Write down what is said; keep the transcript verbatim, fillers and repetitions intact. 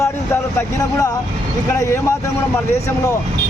ధరలు తగ్గినా కూడా ఇక్కడ ఏమాత్రం కూడా మన దేశంలో.